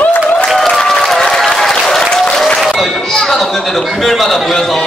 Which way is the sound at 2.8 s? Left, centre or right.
Centre.